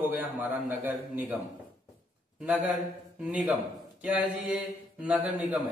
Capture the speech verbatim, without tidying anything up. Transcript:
हो गया हमारा नगर निगम। नगर निगम क्या है जी? ये नगर निगम है।